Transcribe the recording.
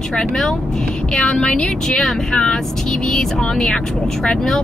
Treadmill, and my new gym has TVs on the actual treadmill.